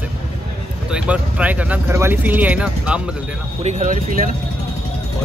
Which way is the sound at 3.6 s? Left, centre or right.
Right.